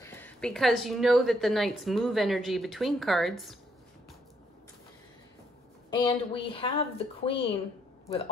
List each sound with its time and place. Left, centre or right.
0.0 s a woman's voice: centre
5.9 s a woman's voice: centre